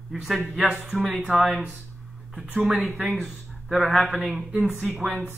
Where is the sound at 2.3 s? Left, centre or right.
Centre.